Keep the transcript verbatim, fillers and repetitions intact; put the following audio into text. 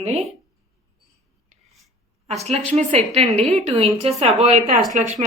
Ashtalakshmi set అండి. Two inches above అయితే అష్టలక్ష్మి.